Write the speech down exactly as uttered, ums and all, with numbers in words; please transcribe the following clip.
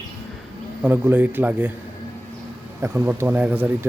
অনেকগুলো ইট লাগে। এখন বর্তমানে এক হাজার ইটের।